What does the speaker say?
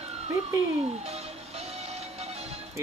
Whoopee.